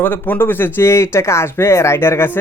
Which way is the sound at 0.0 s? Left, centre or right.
Left.